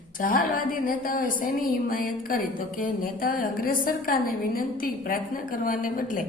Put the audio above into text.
જહાલવાદી નેતાઓએ શેની હિમાયત કરી? તો કે નેતાઓએ અંગ્રેજ સરકારને વિનંતી પ્રાર્થના કરવાને બદલે.